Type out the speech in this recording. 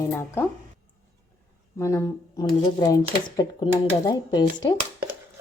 అయినాక మనం ముందుగా గ్రైండ్ చేసి పెట్టుకున్నాం కదా ఈ పేస్ట్.